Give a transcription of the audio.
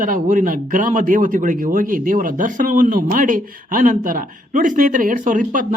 ಊರಿನ ಗ್ರಾಮ ದೇವತೆಗಳಿಗೆ ಹೋಗಿ ದೇವರ ದರ್ಶನವನ್ನು ಮಾಡಿ ಆನಂತರ ನೋಡಿ ಸ್ನೇಹಿತರೆ, 2024.